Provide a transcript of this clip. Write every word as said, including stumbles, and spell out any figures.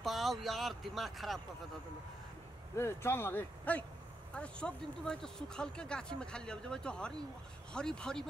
पाव यार दिमाग खराब कऽ के दऽ देलौ। रे चल ना रे। है अरे सब दिन तुम तो सुखल के गाछी में खाली अब जब तो हरी हरी भरी।